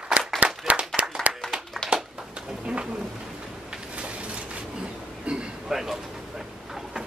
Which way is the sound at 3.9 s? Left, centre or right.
Right.